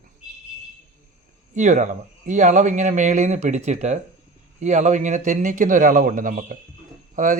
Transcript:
ഈ ഒരളവ്, ഈ അളവിങ്ങനെ മേളിൽ നിന്ന് പിടിച്ചിട്ട് ഈ അളവിങ്ങനെ തെന്നിക്കുന്ന ഒരളവുണ്ട് നമുക്ക്. അതായത്.